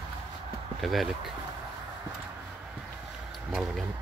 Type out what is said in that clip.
كذلك مرض.